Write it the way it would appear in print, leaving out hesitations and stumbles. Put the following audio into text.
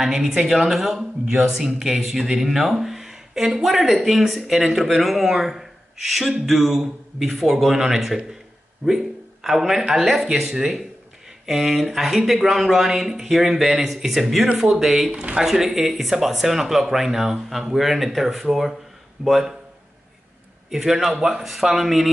My name is Angel Anderson, just in case you didn't know. And what are the things an entrepreneur should do before going on a trip? I left yesterday and I hit the ground running here in Venice. It's a beautiful day. Actually, it's about 7 o'clock right now. We're in the third floor. But if you're not following me on